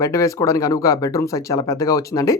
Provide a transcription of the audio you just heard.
Bed వేసుకోవడానికి అనువుగా bedroom size చాలా పెద్దగా వచ్చిందండి.